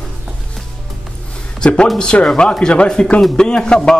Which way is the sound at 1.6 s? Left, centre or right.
Centre.